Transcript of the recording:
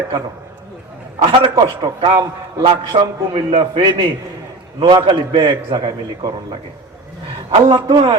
কেন আর কষ্ট কাম লাকসাম, কুমিল্লা, ফেনী, নোয়াখালী ব্যাগ জায়গায় মিলি করণ লাগে। আল্লাহ তো।